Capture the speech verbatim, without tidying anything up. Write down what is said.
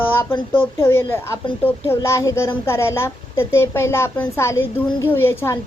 आपण टोप ठेवलेलं आपण टोप ठेवला आहे गरम करायला, तर ते पहिलं आपण साली धुवून घेऊया छान.